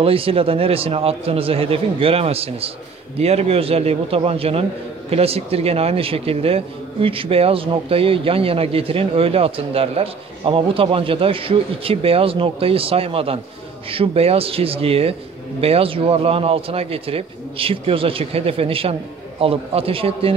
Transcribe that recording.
Dolayısıyla da neresine attığınızı hedefin göremezsiniz. Diğer bir özelliği bu tabancanın klasiktir, gene aynı şekilde 3 beyaz noktayı yan yana getirin öyle atın derler. Ama bu tabancada şu iki beyaz noktayı saymadan şu beyaz çizgiyi beyaz yuvarlağın altına getirip çift göz açık hedefe nişan alıp ateş ettiğiniz